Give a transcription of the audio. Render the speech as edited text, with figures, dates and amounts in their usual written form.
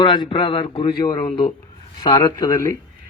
ಬಸವರಾಜ್ ಬಿರಾದಾರ್ ಗುರೂಜಿಯವರ ಒಂದು ಸಾರಥ್ಯದಲ್ಲಿ.